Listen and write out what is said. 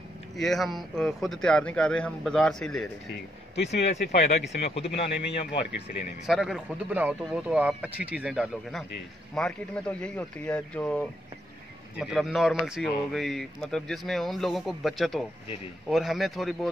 ये हम खुद तैयार नहीं कर रहे, हम बाजार से ही ले रहे हैं। ठीक, तो इसमें वैसे फ़ायदा किसमें, खुद बनाने में या मार्केट से लेने में? सर, अगर खुद बनाओ तो वो तो आप अच्छी चीज़ें डालोगे ना। मार्केट में तो यही होती है जो मतलब नॉर्मल सी हो गई, मतलब जिसमें उन लोगों को बचत हो और हमें थोड़ी बहुत।